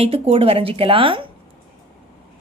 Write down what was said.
கோடு வரைஞ்சிக்கலாம்.